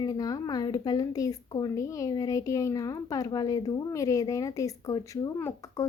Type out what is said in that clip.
మామిడి పళ్ళను తీసుకోండి. ఏ వెరైటీ అయినా పర్వాలేదు, మీరు ఏదైనా తీసుకోవచ్చు. ముక్క.